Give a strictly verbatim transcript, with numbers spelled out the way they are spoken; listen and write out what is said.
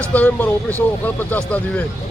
November ઓગણીસો ઓગણપચાસના દિવસે.